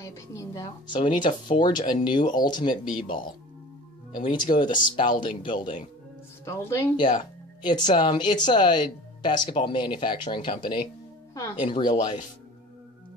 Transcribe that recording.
Opinion, though. So we need to forge a new ultimate B-ball. And we need to go to the Spalding building. Spalding? Yeah. It's a basketball manufacturing company. Huh. In real life.